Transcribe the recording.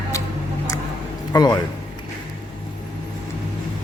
อร่อย